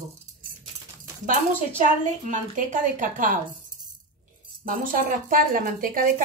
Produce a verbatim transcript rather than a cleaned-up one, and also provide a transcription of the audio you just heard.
Vamos a echarle manteca de cacao. Vamos a raspar la manteca de cacao.